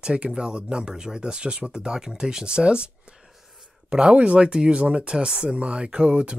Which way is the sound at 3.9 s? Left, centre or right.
Right.